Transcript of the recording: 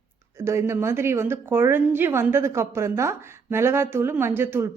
இந்த மாதிரி வந்து குழஞ்சி வந்ததுக்கப்புறம் தான் மிளகாத்தூள் மஞ்சத்தூள்.